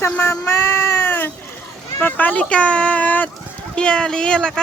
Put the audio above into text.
มาม่า ปาปาลิกา พี่อาลีแล้วก็